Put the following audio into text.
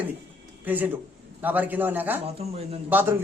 Patient నా భార్య కింద ఉన్నాక బాత్రూమ్.